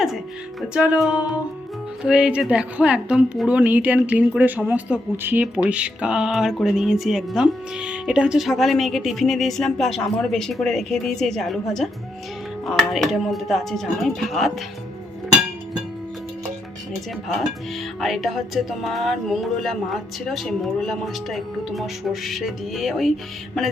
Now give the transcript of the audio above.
আছে? তো চলো, তো এই যে দেখো একদম পুরো neat and clean করে সমস্ত গুছিয়ে পরিষ্কার করে নিয়েছি একদম। এটা হচ্ছে সকালে মেয়েকে টিফিনে দিয়েছিলাম, প্লাস আমারও বেশি করে রেখে দিয়েছি এই যে আলু ভাজা। আর এটার মধ্যে তো আছে জানোই ভাত, এই যে ভাত। আর এটা হচ্ছে তোমার মৌরলা মাছ ছিল, সেই মৌরলা মাছটা একটু তোমার সর্ষে দিয়ে ওই মানে।